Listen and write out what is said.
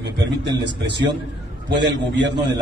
Me permiten la expresión, puede el gobierno de la